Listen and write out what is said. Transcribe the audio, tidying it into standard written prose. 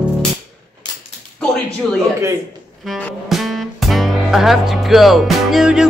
Go to Juliet's. Okay. I have to go. No, no.